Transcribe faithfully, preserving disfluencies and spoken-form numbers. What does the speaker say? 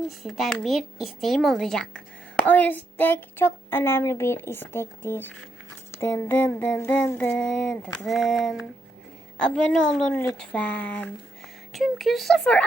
Sizden bir isteğim olacak. O istek çok önemli bir istektir. Dın dın dın dın dın dın dın. Abone olun lütfen. Çünkü sıfır.